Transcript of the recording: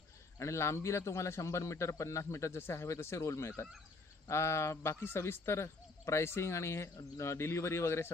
आणि लांबीला तुम्हाला 100 मीटर, 50 मीटर जसे हवे तसे रोल मिळतात. बाकी सविस्तर प्राइसिंग आणि डिलिव्हरी वगैरे.